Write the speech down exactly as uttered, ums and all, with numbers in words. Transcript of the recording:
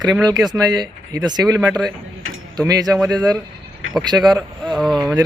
Criminal केस नाही आहे, इथं सिव्हिल मॅटर आहे. तुम्ही याच्यामध्ये जर पक्षकार अं, म्हणजे.